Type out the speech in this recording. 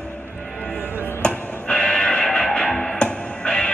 (no speech)